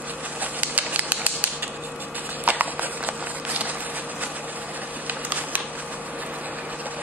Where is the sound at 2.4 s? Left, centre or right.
Right.